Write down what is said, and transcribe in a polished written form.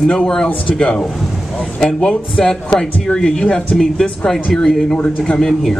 Nowhere else to go, and won't set criteria. You have to meet this criteria in order to come in here.